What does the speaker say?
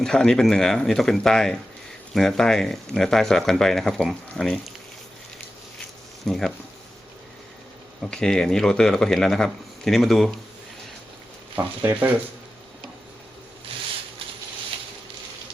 ถ้าอันนี้เป็นเหนืออันนี้ต้องเป็นใต้ เหนือใต้เหนือใต้สลับกันไปนะครับ ผมอันนี้ นี่ครับ โอเค อันนี้โรเตอร์เราก็เห็นแล้วนะครับ ทีนี้มาดู ฝั่งสเตเตอร์